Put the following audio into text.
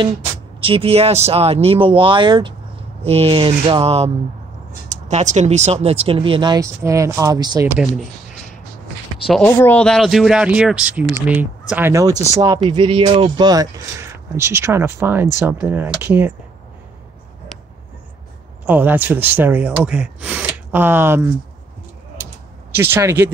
GPS, NEMA wired, and that's going to be something that's going to be a nice, and obviously a bimini. So overall, that'll do it out here. Excuse me. I know it's a sloppy video, but I was just trying to find something and I can't. Oh, that's for the stereo. Okay. Just trying to get